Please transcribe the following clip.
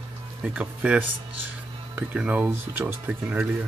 Make a fist, pick your nose, which I was picking earlier.